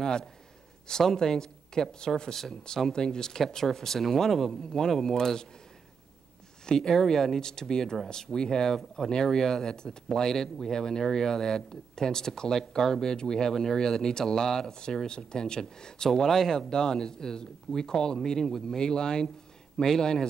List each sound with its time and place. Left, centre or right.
0.0 s speech: left; by 4.6 s centre
5.0 s speech: centre
6.6 s speech: left
14.7 s speech: left